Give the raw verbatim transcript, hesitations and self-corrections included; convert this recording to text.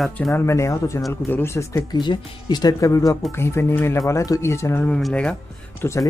आप चैनल में नया हो तो चैनल को जरूर सब्सक्राइब कीजिए। इस टाइप का वीडियो आपको कहीं पे नहीं मिलने वाला है, तो ये चैनल में मिलेगा। तो चलिए।